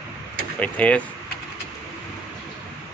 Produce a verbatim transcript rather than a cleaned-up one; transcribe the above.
ไป test.